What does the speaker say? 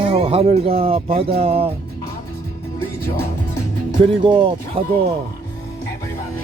하늘과 바다 그리고 파도.